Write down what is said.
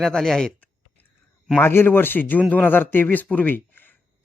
आले आहेत. मागील वर्षी जून 2023 पूर्वी.